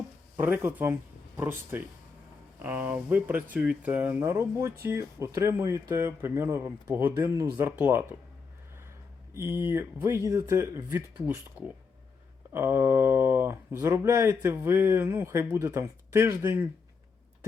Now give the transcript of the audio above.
Приклад вам простий. Ви працюєте на роботі, отримуєте примерно там погодинну зарплату. І ви їдете в відпустку. Заробляєте ви, ну, хай буде там в тиждень.